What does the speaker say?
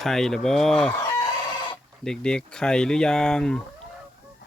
ໄຂ່ແລ້ວບໍ່? เด็กๆ ไข่หรือยัง?